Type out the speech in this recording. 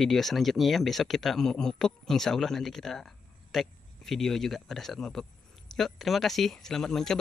Video selanjutnya ya, besok kita mau mupuk, insya Allah nanti kita tag video juga pada saat mupuk. Yuk, terima kasih, selamat mencoba.